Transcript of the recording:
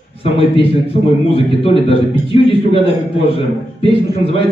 Самой песни, самой музыки, то ли даже 50 годами позже. Песенка называется.